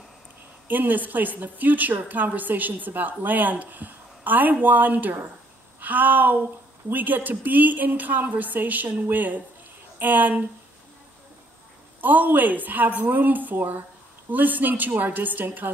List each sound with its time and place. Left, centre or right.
0.7 s a woman's voice: right
5.8 s a sound: right
6.9 s a woman's voice: right
12.0 s a woman's voice: right